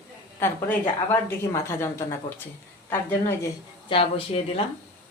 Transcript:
তারপরে এই যে আবার দেখি মাথা যন্ত্রণা করছে, তার জন্য এই যে চা বসিয়ে দিলাম।